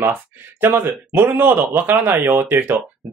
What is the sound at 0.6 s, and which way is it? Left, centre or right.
Speech, right.